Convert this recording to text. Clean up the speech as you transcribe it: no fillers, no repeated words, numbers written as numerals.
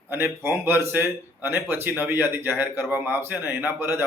અને ફોર્મ ભરશે અને પછી નવી યાદી જાહેર કરવામાં આવશે અને એના પર જ.